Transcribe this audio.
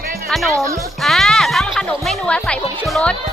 ขนม ถ้าขนมไม่นัวใส่ผงชูรส